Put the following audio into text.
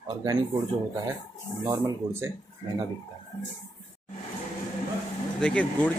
Organic गुड़ जो होता है नॉर्मल गुड़ से महंगा बिकता है। तो देखिए गुड़।